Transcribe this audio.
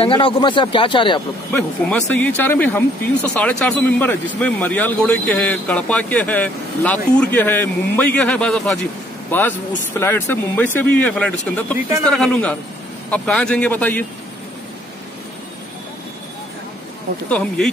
तेलंगाना हुकूमत से आप क्या चाह रहे हैं आप लोग? भाई हुकूमत से यही चाह रहे हैं भाई, हम 300 450 मेंबर है, जिसमें मरियाल गोड़े के है, कड़पा के है, लातूर के है, मुंबई के है, बाज हाजी बाज उस फ्लाइट से मुंबई से भी है फ्लाइट उसके अंदर, तो किस तरह खालूंगा? अब कहाँ जाएंगे बताइए? तो हम यही।